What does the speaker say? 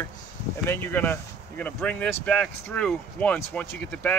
And then you're gonna bring this back through once you get the back.